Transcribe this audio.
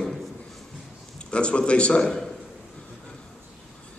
That's what they say.